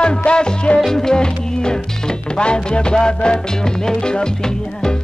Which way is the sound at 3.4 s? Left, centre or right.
Left.